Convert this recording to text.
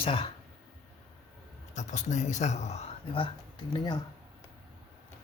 Isa. Tapos na yung isa, oh, di ba? Tignan niyo.